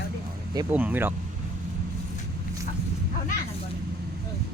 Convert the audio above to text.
เต็มอุ่มมีดอก เขาหน้านั่นบ่เนี่ย